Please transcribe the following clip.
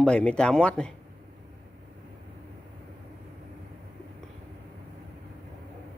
78W này.